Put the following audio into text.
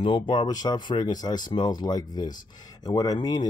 No barbershop fragrance I smelled like this. And what I mean